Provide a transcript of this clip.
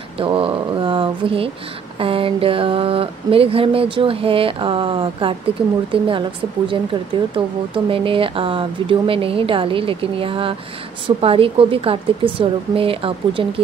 तो वही। एंड मेरे घर में जो है कार्तिक की मूर्ति में अलग से पूजन करती हूँ, तो वो तो मैंने वीडियो में नहीं डाली, लेकिन यहाँ सुपारी को भी कार्तिक के स्वरूप में पूजन किया।